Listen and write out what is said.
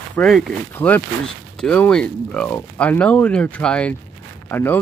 Freaking Clippers doing, bro? I know they're trying. I know.